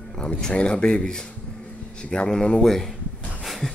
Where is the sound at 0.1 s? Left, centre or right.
Centre.